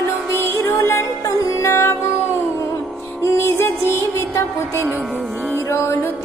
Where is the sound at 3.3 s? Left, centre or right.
Left.